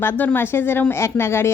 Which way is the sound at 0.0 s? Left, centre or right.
Left.